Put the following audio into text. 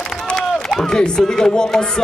Okay, so we got one more song.